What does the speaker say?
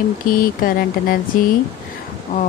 की current energy.